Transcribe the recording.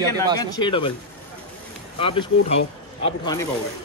6 double. आप इसको उठाओ, आप उठा नहीं पाओगे।